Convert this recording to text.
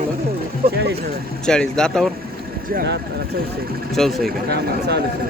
40,000. 40. दातावर? चौसे. चौसय का? कामाला चालू.